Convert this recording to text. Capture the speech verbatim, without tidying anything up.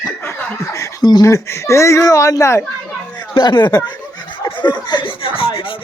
এইগুলো অন্যায়। না না।